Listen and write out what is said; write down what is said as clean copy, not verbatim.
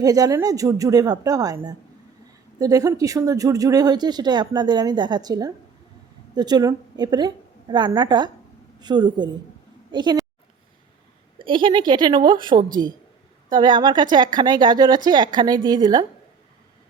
ভেজালে না ঝুরঝুরে ভাবটা হয় না। তো দেখুন কি সুন্দর ঝুরঝুরে হয়েছে, সেটাই আপনাদের আমি দেখাচ্ছিলাম। তো চলুন এরপরে রান্নাটা শুরু করি। এখানে এখানে কেটে নেবো সবজি। তবে আমার কাছে একখানাই গাজর আছে, একখানাই দিয়ে দিলাম।